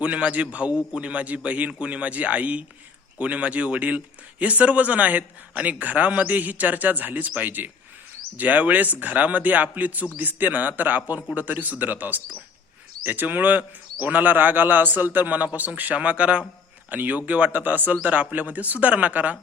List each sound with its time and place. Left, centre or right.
0.0 s a man's voice: right